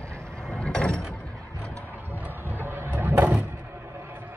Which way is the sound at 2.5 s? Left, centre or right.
Right.